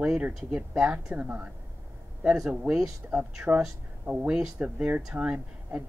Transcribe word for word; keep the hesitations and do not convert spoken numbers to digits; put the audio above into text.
Later to get back to them on. That is a waste of trust, a waste of their time, and